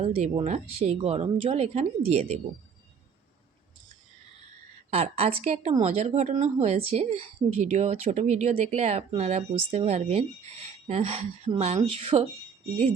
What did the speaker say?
দেব না, সেই গরম জল এখানে দিয়ে দেব। আর আজকে একটা মজার ঘটনা হয়েছে, ছোট ভিডিও দেখলে আপনারা বুঝতে পারবেন। মাংস দিয়ে।